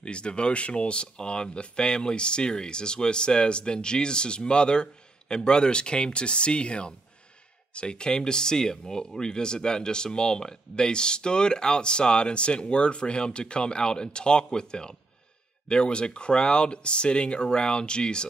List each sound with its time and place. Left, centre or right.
0.0 s speech: left